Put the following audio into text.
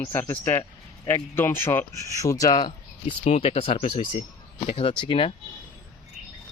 সারফেসটা একদম সোজা স্মুথ একটা সারফেস হয়েছে, দেখা যাচ্ছে কি না?